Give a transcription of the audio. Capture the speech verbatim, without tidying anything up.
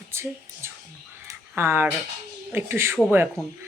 হচ্ছে আর একটু শোবো এখন।